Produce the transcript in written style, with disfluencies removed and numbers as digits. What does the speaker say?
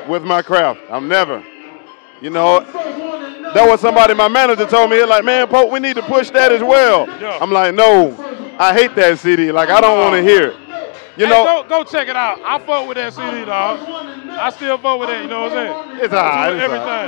With my craft. I'm never. You know, that was somebody my manager told me, like, man, Pope, we need to push that as well. Yeah. I'm like, no, I hate that CD. Like, I don't want to hear it. You know, go check it out. I fuck with that CD, dog. I still fuck with that, you know what I'm saying? It's all right. Everything.